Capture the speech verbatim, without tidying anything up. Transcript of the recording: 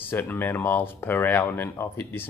Certain amount of miles per hour, and then I've hit this.